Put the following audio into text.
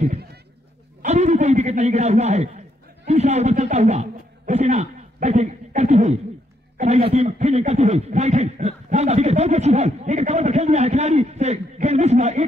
अभी भी कोई विकेट नहीं गिरा हुआ है। तीसरा ओवर चलता हुआ, हुसैना बैटिंग करती हुई, कन्हैया टीम फील्डिंग करती हुई, right hand round wicket, बहुत अच्छी बॉल, लेकिन कवर पर खेल दिया है खिलाड़ी से गेंद मिस हुआ।